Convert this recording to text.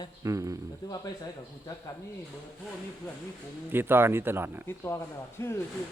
อืมอืมอืม แต่ถือว่าไปไสกับฮู้จักกันนี่เบอร์โทรมีเพื่อนมีฝูง ติดต่อกันอยู่ตลอดนะ ติดต่อกันตลอดชื่อ